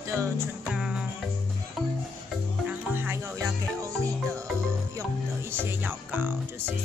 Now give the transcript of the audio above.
的唇膏，然后还有要给欧丽的用的一些药膏，就是。